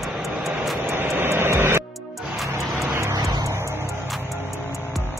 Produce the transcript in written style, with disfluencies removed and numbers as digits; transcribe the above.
(no speech)